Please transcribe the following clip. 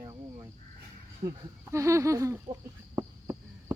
ฮู้ไหม